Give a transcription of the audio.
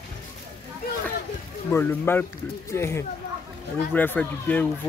Bon, le mal pour le bien. Je voulais faire du bien.